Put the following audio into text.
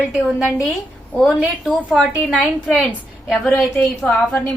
ఉందండి. Only 249 friends. ఎవరు అయితే ఈ ఆఫర్ ని